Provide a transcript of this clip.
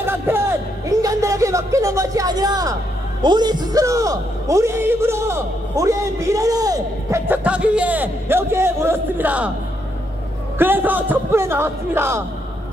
같은 인간들에게 맡기는 것이 아니라 우리 스스로 우리의 힘으로 우리의 미래를 개척하기 위해 여기에 모였습니다. 그래서 촛불에 나왔습니다.